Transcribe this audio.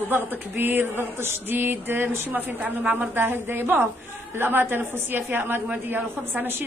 ضغط كبير، ضغط شديد، ماشي ما فين نتعاملوا مع مرضى هكذا. Bon، الأمراض التنفسية فيها أمراض معدية والخبز ماشي.